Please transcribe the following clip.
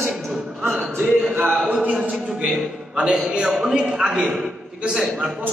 যুগ, হ্যাঁ, যে ঐতিহাসিক যুগে মানে অনেক আগে, ঠিক আছে, মানে।